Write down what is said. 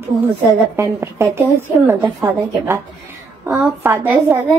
बहुत ज़्यादा पैम्पर करते हैं उसके मदर फादर के बाद। फादर ज़्यादा।